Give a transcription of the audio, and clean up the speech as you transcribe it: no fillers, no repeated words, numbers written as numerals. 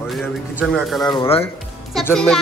और ये अभी किचन का कलर हो रहा है। किचन में।